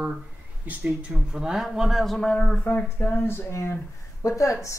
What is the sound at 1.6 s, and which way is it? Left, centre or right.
Speech, centre.